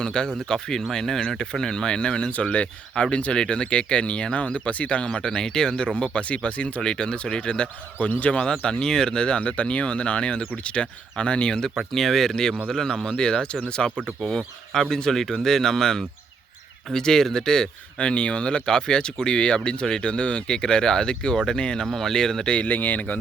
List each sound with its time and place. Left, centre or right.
0.0 s speech: centre
2.3 s speech: left
5.0 s speech: left
6.9 s speech: left
11.9 s speech: centre
14.2 s speech: centre
18.1 s speech: left
22.6 s speech: left